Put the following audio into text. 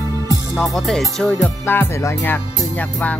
Nó có thể chơi được đa thể loại nhạc, từ nhạc vàng.